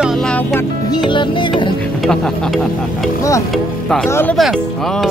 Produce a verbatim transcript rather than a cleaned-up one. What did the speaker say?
Lawat hilan ni. Wah, Ta. All the best. Ah.